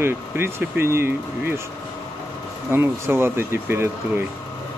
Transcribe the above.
В принципе, не, видишь. А ну, салаты теперь открой.